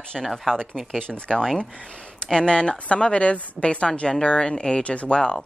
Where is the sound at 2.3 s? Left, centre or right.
Left.